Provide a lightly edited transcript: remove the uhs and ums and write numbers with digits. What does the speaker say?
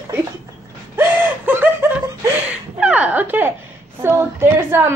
Yeah, okay. So there's